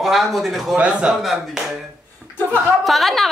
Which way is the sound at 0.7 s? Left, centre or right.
Centre.